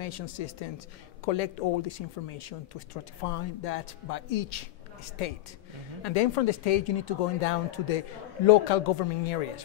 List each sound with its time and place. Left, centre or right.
0.0 s speech: left
6.0 s speech: left